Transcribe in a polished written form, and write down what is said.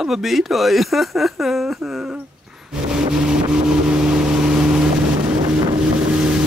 Bee toy.